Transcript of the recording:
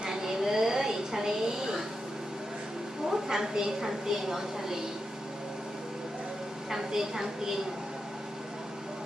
ញ៉ៃលើយឆាលីអូខាំទាញខាំទាញហ្មងឆាលីខាំទាញខាំទាញ។